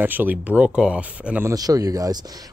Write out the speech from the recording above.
Actually broke off, and I'm going to show you guys.